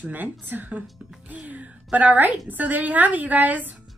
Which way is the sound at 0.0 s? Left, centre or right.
Right.